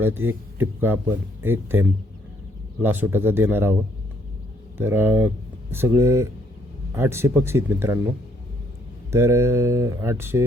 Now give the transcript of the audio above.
एक टिपका आपण एक थेंब लासोटाचा देणार आहोत. तर सगळे 800 पक्षी आहेत मित्रांनो. तर 800.